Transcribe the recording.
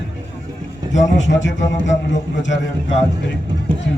জনসচেতনতামূলক প্রচারের কাজ এই।